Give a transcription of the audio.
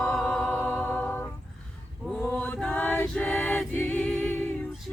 Подай же, дівчино.